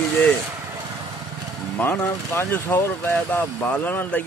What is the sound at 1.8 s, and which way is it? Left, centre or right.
Speech, left.